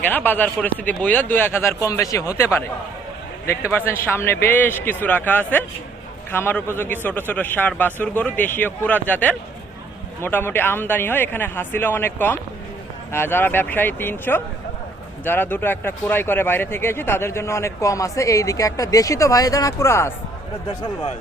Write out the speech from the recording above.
না, বাজার পরিস্থিতি বোঝা 2-1 হাজার কম বেশি হতে পারে। দেখতে পাচ্ছেন সামনে বেশ কিছু রাখা আছে খামার উপযোগী ছোট ছোট ষাঁড় বাছুর গরু, দেশীয় কুরাত জাতের। মোটামুটি আমদানি হয় এখানে, হাসিলও অনেক কম। যারা ব্যবসায়ী 300, যারা দুটো একটা কুড়াই করে বাইরে থেকে এসে তাদের জন্য অনেক কম আছে। এইদিকে একটা দেশি তো ভাই, এটা না কুরাস? দেশাল ভাই।